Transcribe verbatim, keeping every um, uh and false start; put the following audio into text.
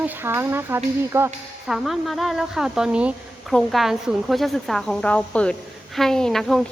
ช้างนะคะ พี่ๆก็สามารถมาได้แล้วค่ะ ตอนนี้โครงการศูนย์โคชศึกษาของเราเปิดให้นักท่อง